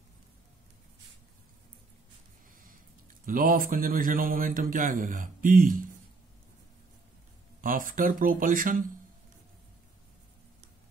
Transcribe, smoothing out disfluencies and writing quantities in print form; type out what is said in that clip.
Law of conservation of momentum क्या आएगा? P after propulsion.